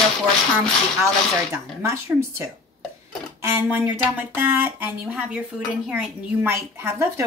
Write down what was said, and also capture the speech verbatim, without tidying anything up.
Or four pumps, the olives are done. Mushrooms too. And when you're done with that and you have your food in here and you might have leftover.